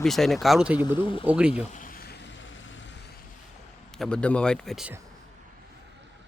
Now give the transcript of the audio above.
પીસાઈને કાળું થઈ ગયું બધું, ઓગળી ગયું. આ બધામાં વ્હાઈટ વ્હાઈટ છે.